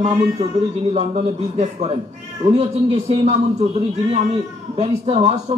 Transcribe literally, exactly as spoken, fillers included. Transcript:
মামুন চৌধুরী, যিনি লন্ডনে বিজনেস করেন, উনি হচ্ছেন গিয়ে সেই মামুন চৌধুরী যিনি আমি ব্যারিস্টার হওয়ার সময়।